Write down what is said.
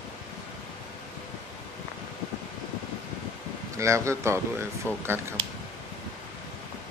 แล้วก็ต่อด้วยโฟกัสครับ